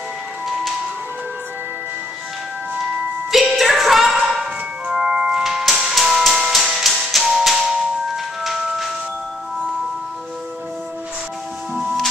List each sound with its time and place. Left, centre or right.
3.4 s music: centre
4.8 s organ: centre
5.4 s music: centre